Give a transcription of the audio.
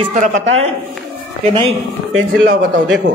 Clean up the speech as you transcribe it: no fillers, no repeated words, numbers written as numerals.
किस तरह पता है कि नहीं? पेंसिल लाओ बताओ। देखो।